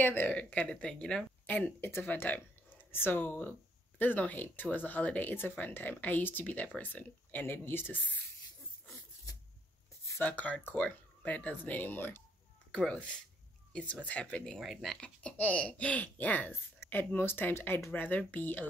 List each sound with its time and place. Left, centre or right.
0.0 s speech: left
10.1 s speech: left
12.7 s speech: centre
14.5 s speech: centre
15.0 s speech: centre